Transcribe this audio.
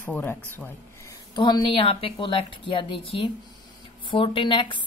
4xy। तो हमने यहाँ पे कलेक्ट किया, देखिए 14x।